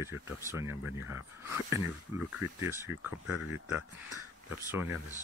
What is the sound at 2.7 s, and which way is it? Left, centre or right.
Speech, centre.